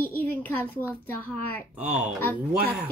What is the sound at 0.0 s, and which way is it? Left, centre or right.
A child's voice, centre.